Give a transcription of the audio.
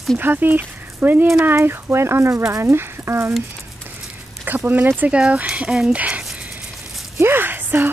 And puffy. Lyndie and I went on a run a couple minutes ago, and yeah, so